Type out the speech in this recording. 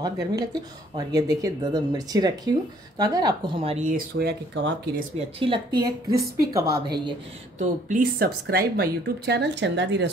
बहुत गर्मी लगती है। और ये देखिए दो दो मिर्ची रखी हूँ। तो अगर आपको हमारी ये सोया के कबाब की रेसिपी अच्छी लगती है, क्रिस्पी कबाब है ये, तो please subscribe my YouTube channel Chanda di.